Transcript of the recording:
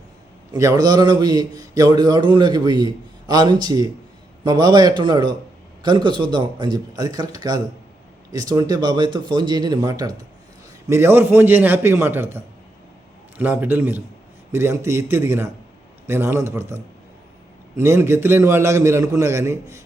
ఇంకెవరి ద్వారానో పోయి ఎవడి రూమ్లోకి పోయి ఆ నుంచి మా బాబాయ్ ఎట్టున్నాడో కనుక్కో చూద్దాం అని చెప్పి, అది కరెక్ట్ కాదు. ఇష్టం ఉంటే బాబాయ్తో ఫోన్ చేయండి, నేను మాట్లాడతా. మీరు ఎవరు ఫోన్ చేయని హ్యాపీగా మాట్లాడతా. నా బిడ్డలు మీరు, మీరు ఎంత ఎత్తి ఎదిగినా నేను ఆనందపడతాను. నేను గెత్తులేని వాళ్ళలాగా మీరు అనుకున్నా కానీ.